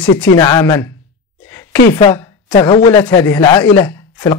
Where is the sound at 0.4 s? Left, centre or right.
Centre.